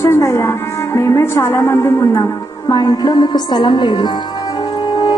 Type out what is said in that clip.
అయ్యా, మేమే చాలా మంది ఉన్నాం. మా ఇంట్లో మీకు స్థలం లేదు.